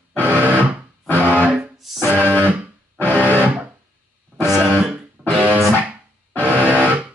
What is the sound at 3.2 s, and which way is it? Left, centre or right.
Music, right.